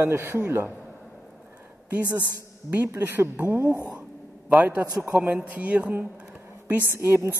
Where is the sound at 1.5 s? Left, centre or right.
Right.